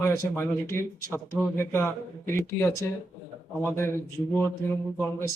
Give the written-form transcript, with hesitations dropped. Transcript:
আছে মাইনরিটির ছাত্র নেতা কিরীটী আছে, আমাদের যুব তৃণমূল কংগ্রেস।